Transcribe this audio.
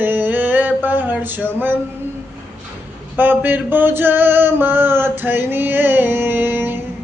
পাহাড় সমান পাপের বোঝা মাথায় নিয়ে।